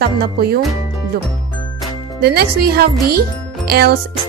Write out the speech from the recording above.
Stop na po yung loop. The next we have the else.